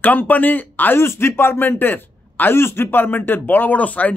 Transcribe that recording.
Company Ayush ডিপার্টমেন্টের বড় বড়।